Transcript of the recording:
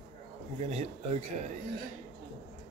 We're going to hit OK.